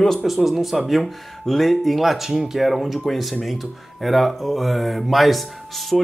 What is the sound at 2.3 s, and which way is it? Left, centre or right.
Speech, centre.